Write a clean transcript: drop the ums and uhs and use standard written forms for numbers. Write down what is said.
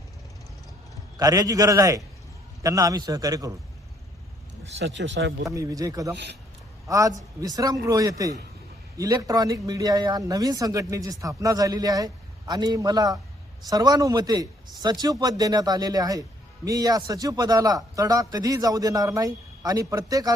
कार्याची गरज आहे त्यांना आम्ही सहकार्य करू. सचिव साहेब. मी विजय कदम. आज विश्रामगृह येथे इलेक्ट्रॉनिक मीडिया या नवीन संघटनेची स्थापना झालेली आहे आणि मला सर्वानुमते सचिवपद देण्यात आलेले आहे. मी या सचिवपदाला तडा कधीही जाऊ देणार नाही आणि प्रत्येक.